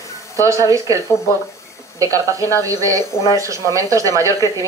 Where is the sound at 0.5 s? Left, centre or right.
Right.